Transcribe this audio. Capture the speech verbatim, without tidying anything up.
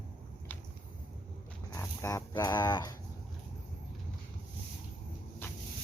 ปลาปลาปลา